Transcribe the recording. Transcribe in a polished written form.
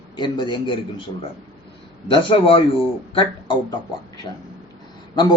என்பது எங்கே இருக்குன்னு சொல்கிறார். தசவாயு cut out of action. நம்ம.